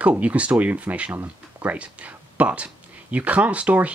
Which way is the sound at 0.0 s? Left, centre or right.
Right.